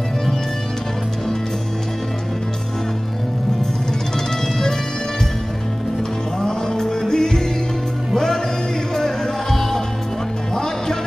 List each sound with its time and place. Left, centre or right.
6.4 s music: left
8.9 s music: centre